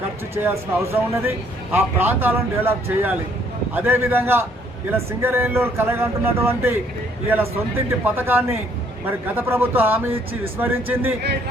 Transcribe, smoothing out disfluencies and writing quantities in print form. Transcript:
ఖర్చు చేయాల్సిన అవసరం ఉన్నది. ఆ ప్రాంతాలను డెవలప్ చేయాలి. అదేవిధంగా ఇలా సింగరేణిలో కలగంటున్నటువంటి ఇలా సొంతింటి పథకాన్ని మరి గత ప్రభుత్వం హామీ ఇచ్చి విస్మరించింది.